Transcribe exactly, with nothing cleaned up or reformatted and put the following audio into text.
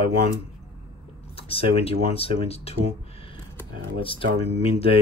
One seventy-one, seventy-two. Uh, let's start with midday.